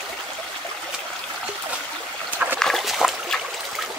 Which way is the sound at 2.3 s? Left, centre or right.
Right.